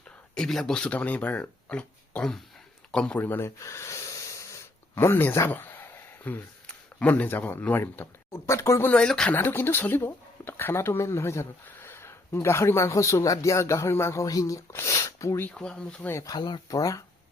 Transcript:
এইবিলাক বস্তু তাৰমানে এইবাৰ অলপ কম কম পৰিমাণে। মন নেযাব, মন নেযাব, নোৱাৰিম তাৰমানে। উৎপাত কৰিব নোৱাৰিলেও খানাটো কিন্তু চলিব। খানাটো মেইন নহয় জানো? গাহৰি মাংস চুঙাত দিয়া, গাহৰি মাংস শিঙি পুৰি খোৱা, মুঠতে এফালৰ পৰা।